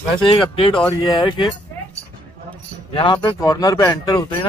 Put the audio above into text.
वैसे एक अपडेट और ये है कि यहाँ पे कॉर्नर पे एंटर होते ही ना।